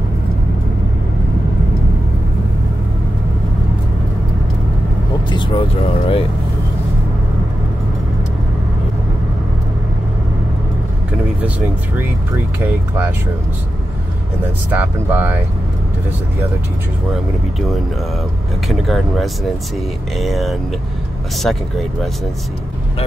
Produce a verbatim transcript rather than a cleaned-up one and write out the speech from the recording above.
Hope these roads are all right. Gonna be visiting three pre-K classrooms and then stopping by to visit the other teachers where I'm gonna be doing uh, a kindergarten residency and a second grade residency. I